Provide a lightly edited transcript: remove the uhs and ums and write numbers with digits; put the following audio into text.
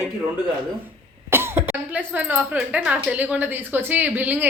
రెండు కాదు. 1+1 ఆఫర్ ఉంటే నాకు తెలియకుండా తీసుకొచ్చి బిల్లింగ్.